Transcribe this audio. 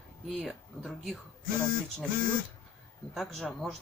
и других различных блюд. Также можно.